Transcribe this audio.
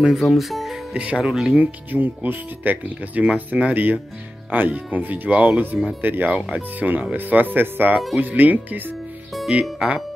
Também vamos deixar o link de um curso de técnicas de marcenaria aí, com videoaulas e material adicional. É só acessar os links e